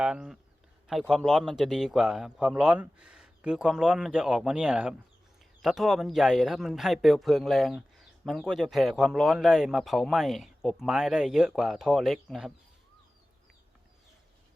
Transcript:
การ ให้ความร้อนมันจะดีกว่าครับความร้อน คือความร้อนมันจะออกมาเนี่ยนะครับ ถ้าท่อมันใหญ่ถ้ามันให้เปลวเพลิงแรง มันก็จะแผ่ความร้อนได้มาเผาไหม้อบไม้ได้เยอะกว่าท่อเล็กนะครับ